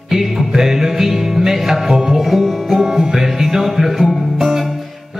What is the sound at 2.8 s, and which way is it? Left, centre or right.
Music, centre.